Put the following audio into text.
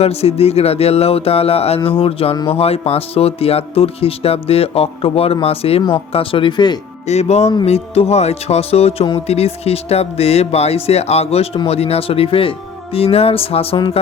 সিদ্দিক রাদিয়াল্লাহু তাআলা আনহুর জন্ম হয় 573 খ্রিস্টাব্দে অক্টোবর মাসে মক্কা শরীফে এবং মৃত্যু হয় 634 খ্রিস্টাব্দে 22শে আগস্ট মদিনা শরীফে। তিনার শাসনকাল।